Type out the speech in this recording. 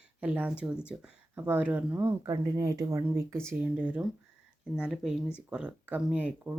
എല്ലാം ചോദിച്ചു. അപ്പോൾ അവർ പറഞ്ഞു കണ്ടിന്യൂ ആയിട്ട് 1 വീക്ക് ചെയ്യേണ്ടി വരും, എന്നാൽ പെയിൻ കമ്മിയായിക്കോളും.